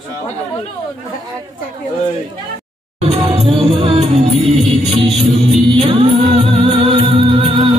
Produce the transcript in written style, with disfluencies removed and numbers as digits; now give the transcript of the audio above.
তোমায় দিয়েছি।